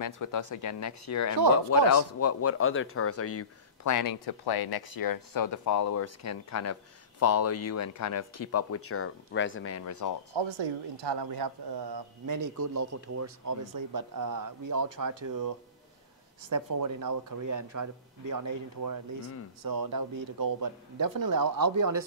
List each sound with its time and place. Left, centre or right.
0.0 s speech: left
10.3 s speech: right
16.4 s speech: right